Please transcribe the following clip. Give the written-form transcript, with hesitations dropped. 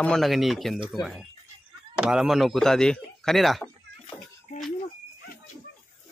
అమ్మ నీకెందుకు వాళ్ళమ్మ నొక్కుతుంది కనీరా.